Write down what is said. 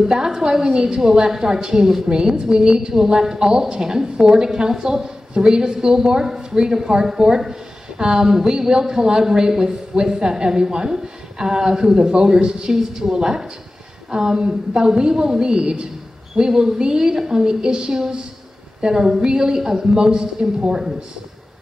That's why we need to elect our team of Greens. We need to elect all 10, 4 to council, 3 to school board, 3 to park board. We will collaborate with everyone who the voters choose to elect. But we will lead. We will lead on the issues that are really of most importance.